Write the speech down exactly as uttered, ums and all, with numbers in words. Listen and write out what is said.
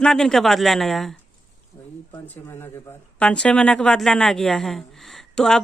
कितना दिन के बाद लाइन आया है? वही पाँच छः महीना के बाद। पाँच छः महीना के बाद लाइन आ गया है। तो अब।